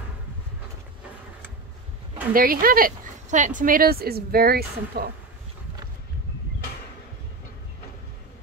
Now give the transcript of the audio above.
And there you have it. Planting tomatoes is very simple.